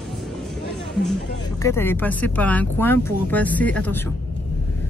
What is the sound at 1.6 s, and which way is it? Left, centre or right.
Speech, centre.